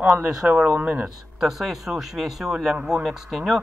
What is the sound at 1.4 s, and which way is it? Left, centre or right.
Speech, centre.